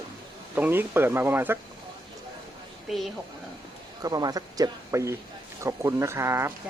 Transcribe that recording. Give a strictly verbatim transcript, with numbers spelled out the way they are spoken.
ตรงนี้เปิดมาประมาณสัก ปีหกหนึ่ง ก็ประมาณสักเจ็ดปี ขอบคุณนะครับ